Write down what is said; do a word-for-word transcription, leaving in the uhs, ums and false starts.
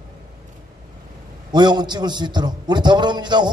오영훈 찍을 수 있도록 우리 더불어민주당.